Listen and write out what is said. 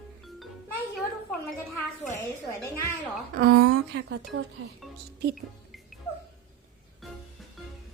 แม่คิดว่าทุกคนมันจะทาสวยสวยได้ง่ายเหรอ อ๋อค่ะขอโทษค่ะ คิดผิด